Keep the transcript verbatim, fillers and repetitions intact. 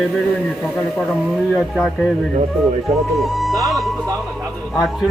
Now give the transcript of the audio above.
বেরোয়নি, সকালে কটা মুড়ি আর চা খেয়ে বেরোয়। আর।